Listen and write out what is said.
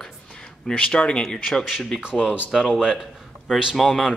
When you're starting it, your choke should be closed. That'll let a very small amount of